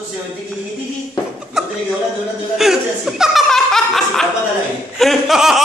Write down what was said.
Entonces, tiqui, tiqui, tiqui, y vos tenés que doblar, doblar, doblar, doblar, así. Y así, con la pata al aire.